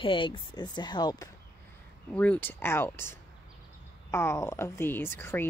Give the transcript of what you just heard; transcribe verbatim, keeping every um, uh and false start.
Pigs is to help root out all of these crazy.